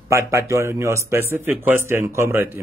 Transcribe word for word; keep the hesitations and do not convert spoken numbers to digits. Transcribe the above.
But, but on your specific question, Comrade.